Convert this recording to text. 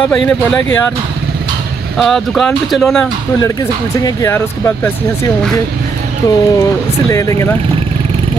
भाई ने बोला कि यार दुकान पे चलो ना, तो लड़के से पूछेंगे कि यार उसके बाद पैसे ऐसे होंगे तो उसे ले लेंगे ना।